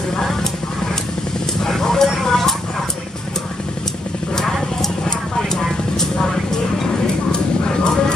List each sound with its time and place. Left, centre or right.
1.6 s a sound: centre
5.5 s vehicle: centre
7.3 s vehicle: centre